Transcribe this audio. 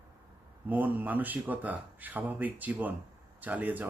মন মানসিকতা, স্বাভাবিক জীবন চালিয়ে যাওয়া।